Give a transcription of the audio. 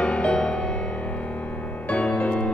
(no speech)